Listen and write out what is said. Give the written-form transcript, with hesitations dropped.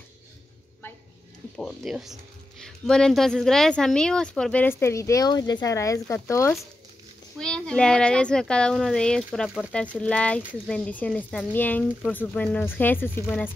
Bye. Por Dios. Bueno, entonces, gracias amigos por ver este video. Les agradezco a todos. Cuídense Le agradezco a cada uno de ellos por aportar su like, sus bendiciones también, por sus buenos gestos y buenas